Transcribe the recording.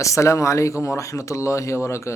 আসসালামু আলাইকুম ওয়া রাহমাতুল্লাহি ওয়া বারাকাতুহু।